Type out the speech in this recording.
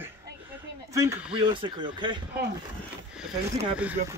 Think realistically, okay? If anything happens, we have to.